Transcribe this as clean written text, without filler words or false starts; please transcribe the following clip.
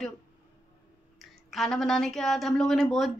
खाना बनाने के बाद हम लोगों ने बहुत।